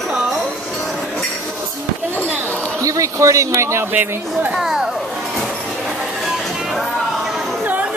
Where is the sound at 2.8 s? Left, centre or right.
Right.